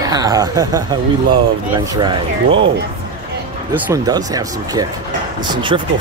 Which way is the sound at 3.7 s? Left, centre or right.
Centre.